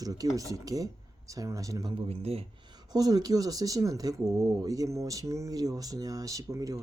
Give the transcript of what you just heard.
끼울 수 있게 사용을 하시는 방법인데, 호스를 끼워서 쓰시면 되고, 이게 뭐 16mm 호스냐 15mm.